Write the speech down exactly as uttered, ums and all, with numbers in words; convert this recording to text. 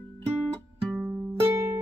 (no speech)